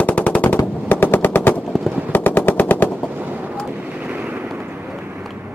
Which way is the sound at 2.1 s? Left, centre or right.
Left.